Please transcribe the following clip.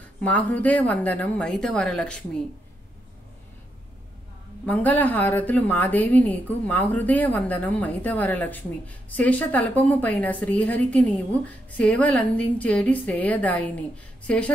మా హృదయ వందనం మైత వరలక్ష్మి. మంగళహారతులు మాదేవి నీకు మా హృదయ వందనం మైత వరలక్ష్మి. శేషతల్పము పైన శ్రీహరికి నీవు సేవలందించేడి శ్రేయదాయిని. శేష.